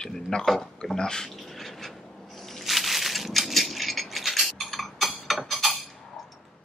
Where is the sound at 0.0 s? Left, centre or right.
Centre.